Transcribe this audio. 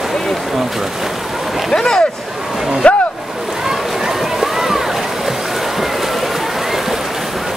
Finish! Go!